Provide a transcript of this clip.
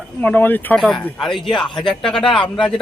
মোটামুটি 6টা অবধি। আর এই যে 1000 টাকাটা আমরা যেটা।